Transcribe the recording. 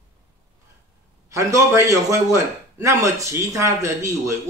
很多朋友会问，那么其他的立委？